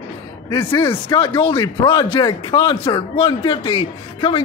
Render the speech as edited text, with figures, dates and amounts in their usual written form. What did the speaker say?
This is Scott Goldie Project Concert 150 coming.